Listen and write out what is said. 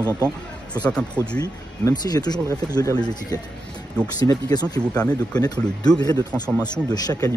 En temps sur certains produits, même si j'ai toujours le réflexe de lire les étiquettes. Donc c'est une application qui vous permet de connaître le degré de transformation de chaque aliment.